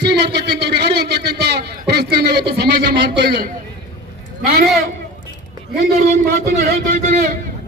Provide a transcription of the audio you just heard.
ಮಾಡ್ತಕ್ಕಂಥವ್ರು ಯಾರು ಅಂತಕ್ಕಂಥ ಪ್ರಶ್ನೆಯನ್ನು ಇವತ್ತು ಸಮಾಜ ಮಾಡ್ತಾ ಇದೆ. ನಾನು ಮುಂದುವರೆದ ಒಂದು ಮಾತನ್ನ ಹೇಳ್ತಾ ಇದ್ದೇನೆ.